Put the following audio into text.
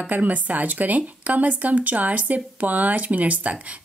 कर मसाज करें कम से कम 4 से 5 मिनट्स तक।